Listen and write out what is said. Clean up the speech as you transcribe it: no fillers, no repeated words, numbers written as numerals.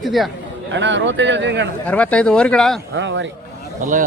ಇದೆಯಾ? ಅಣ್ಣ, 65 ಹೇಳ್ತೀನಿ ಅಣ್ಣ. 65 ಓರಿಗಳ? ಹಾಂ, ವರಿ.